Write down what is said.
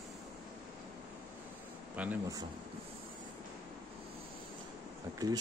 Πανέμορφο. Θα κλείσω.